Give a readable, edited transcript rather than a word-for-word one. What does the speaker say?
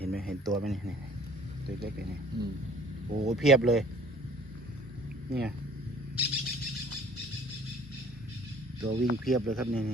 เห็นไหมเห็นตัวไหมนี่ตัวเล็กๆนี่ โอ้โหเพียบเลย เนี่ย ตัววิ่งเพียบเลยครับนี่